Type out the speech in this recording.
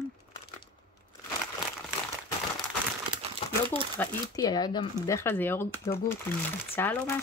יוגורט ראיתי, היה גם, בדרך כלל זה יוגורט עם בצל או משהו.